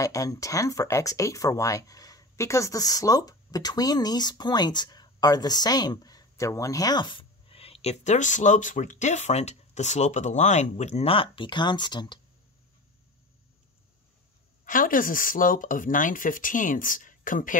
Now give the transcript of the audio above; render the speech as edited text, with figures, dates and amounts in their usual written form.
And 10 for x, 8 for y, because the slope between these points are the same. They're 1/2. If their slopes were different, the slope of the line would not be constant. How does a slope of 9/15 compare